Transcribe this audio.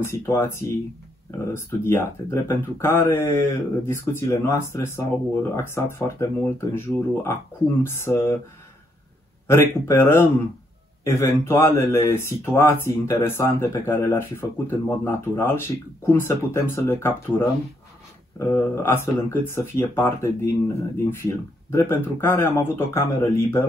Situații studiate. Drept pentru care discuțiile noastre s-au axat foarte mult în jurul a cum să recuperăm eventualele situații interesante pe care le-ar fi făcut în mod natural și cum să putem să le capturăm astfel încât să fie parte din film. Drept pentru care am avut o cameră liberă.